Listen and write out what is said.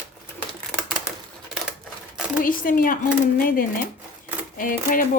Bu işlemi yapmamın nedeni kare.